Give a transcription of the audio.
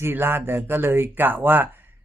ศิริราชแต่ก็เลยกะว่า